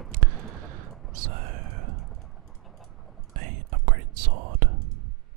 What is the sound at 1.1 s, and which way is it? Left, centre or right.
Whispering, right.